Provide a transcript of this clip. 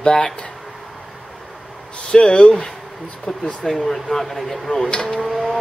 Back. So let's put this thing where it's not going to get ruined.